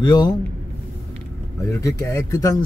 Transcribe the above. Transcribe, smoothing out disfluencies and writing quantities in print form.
이렇게 깨끗한.